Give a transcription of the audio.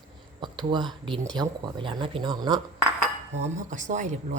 บักถั่วดินที่เฮาคั่วไปแล้วนะพี่น้องเนาะ หอมเฮาก็ซอยเรียบร้อย